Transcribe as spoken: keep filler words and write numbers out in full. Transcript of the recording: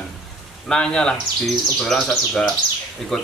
Nanya lah, di kebetulan saya juga ikut.